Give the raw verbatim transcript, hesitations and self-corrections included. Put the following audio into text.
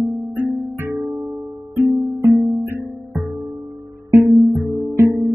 (no speech)